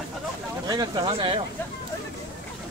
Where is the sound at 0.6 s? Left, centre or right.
Centre.